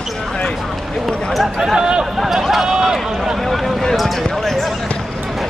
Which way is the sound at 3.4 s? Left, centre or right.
Centre.